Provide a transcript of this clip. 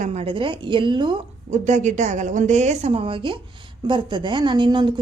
ಮಾಡಿದರೆ ಎಲ್ಲೂ ಉದ್ದ ಗಿಡ್ಡ ಆಗಲ್ಲ, ಒಂದೇ ಸಮವಾಗಿ ಬರ್ತದೆ. ನಾನು ಇನ್ನೊಂದು.